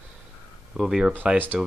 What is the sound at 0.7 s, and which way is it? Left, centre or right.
Speech, centre.